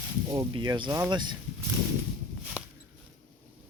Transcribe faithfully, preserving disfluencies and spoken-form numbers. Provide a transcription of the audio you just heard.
Обв'язалась.